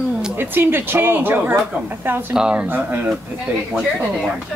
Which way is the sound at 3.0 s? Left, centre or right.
Centre.